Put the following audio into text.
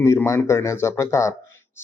निर्माण करण्याचा प्रकार.